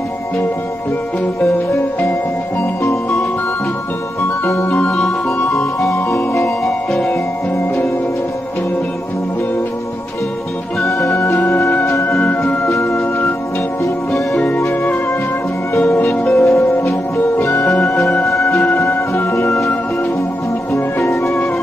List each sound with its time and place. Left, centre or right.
2.8 s music: left
4.6 s music: left
5.9 s music: left
10.9 s music: left
14.7 s music: left
16.1 s music: centre
16.4 s music: left
17.4 s music: left
17.8 s music: centre
18.3 s music: left
20.7 s music: left